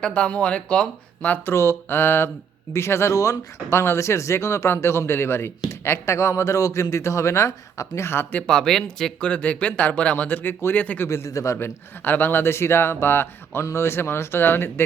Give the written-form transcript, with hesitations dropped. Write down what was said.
দামও অনেক কম, মাত্র 20,000 ওয়ন। বাংলাদেশের যে কোনো প্রান্তে হোম ডেলিভারি। এক টাকাও আমাদের অগ্রিম দিতে হবে না। আপনি হাতে পাবেন, চেক করে দেখবেন, তারপরে আমাদেরকে কোরিয়া থেকে বিল দিতে পারবেন। আর বাংলাদেশিরা বা অন্য দেশের মানুষরা যারা।